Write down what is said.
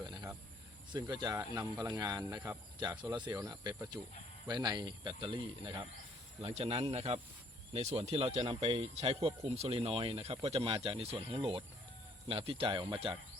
นะครับ ซึ่งก็จะนำพลังงานนะครับจากโซลาร์เซลล์นะไปประจุไว้ในแบตเตอรี่นะครับ หลังจากนั้นนะครับ ในส่วนที่เราจะนำไปใช้ควบคุม solenoid นะครับ ก็จะมาจากในส่วนของโหลด นะครับที่จ่ายออกมาจาก